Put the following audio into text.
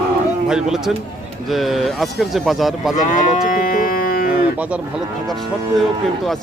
ভাই বলেছেন যে আজকের যে বাজার ভালো আছে, কিন্তু বাজার ভালো থাকার সত্ত্বেও কিন্তু।